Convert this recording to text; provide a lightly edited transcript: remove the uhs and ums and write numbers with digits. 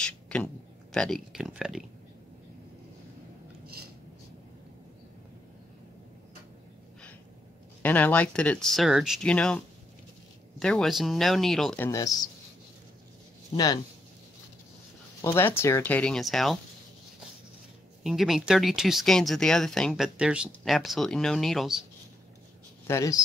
Confetti, confetti. And I like that it serged. You know, there was no needle in this. None. Well, that's irritating as hell. You can give me 32 skeins of the other thing, but there's absolutely no needles. That is